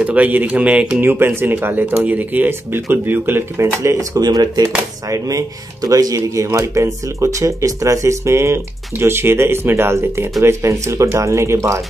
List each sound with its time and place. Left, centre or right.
0.0 s speech: centre
1.1 s speech: right